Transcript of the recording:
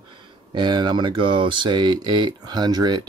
And I'm going to go say 800.